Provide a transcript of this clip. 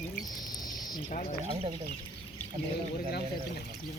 1 gram சேர்த்துங்க.